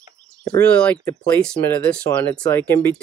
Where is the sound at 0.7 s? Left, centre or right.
Centre.